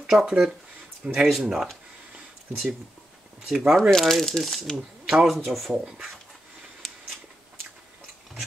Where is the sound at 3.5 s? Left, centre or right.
Centre.